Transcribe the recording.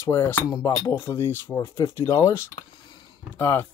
Where someone bought both of these for $50.